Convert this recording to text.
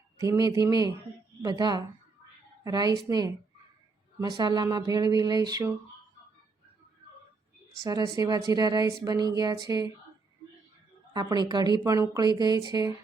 ધીમે ધીમે બધા રાઈસને મસાલામાં ભેળવી લઈશું. સરસ એવા જીરા રાઈસ બની ગયા છે. આપણી કઢી પણ ઉકળી ગઈ છે.